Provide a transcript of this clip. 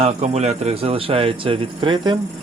На акумуляторах залишається відкритим.